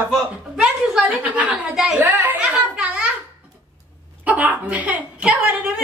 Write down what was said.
Beentiis waa linta ku cun hadaaye. Afkaada ah. Ka wada.